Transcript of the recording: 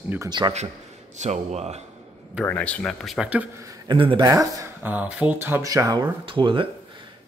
New construction. So very nice from that perspective. And then the bath, full tub shower, toilet.